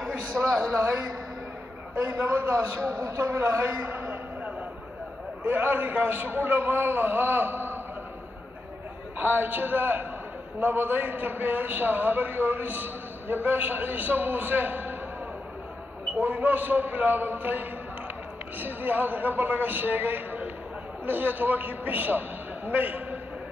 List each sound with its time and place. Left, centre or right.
0.5 s speech: centre
2.5 s a man's voice: right
3.3 s a man's voice: right
5.4 s a man's voice: right
9.2 s a man's voice: right
16.2 s a man's voice: right